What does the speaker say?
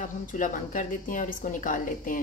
अब हम चूल्हा बंद कर देते हैं और इसको निकाल लेते हैं।